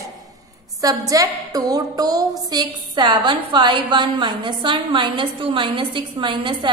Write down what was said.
Subject to 2 6 7 5 1 -1 -2 -6 -7।